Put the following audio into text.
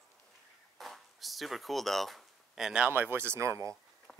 Super cool though. And now my voice is normal.